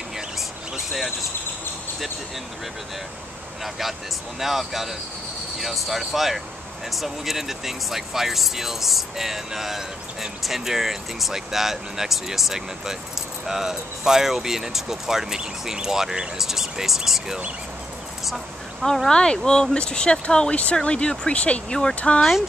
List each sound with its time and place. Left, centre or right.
3.6 s speech: centre
18.2 s dog: centre
18.9 s speech: centre